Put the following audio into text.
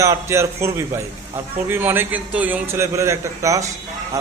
RTR 4V bike. আর 4V মানে কিন্তু young ছেলেপেলের একটা ক্রাশ। আর